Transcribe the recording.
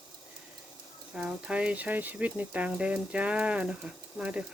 สาวไทยใช้ชีวิตในต่างแดนจ้านะคะ มาเด้อ